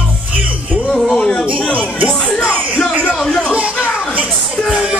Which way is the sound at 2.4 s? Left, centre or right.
Right.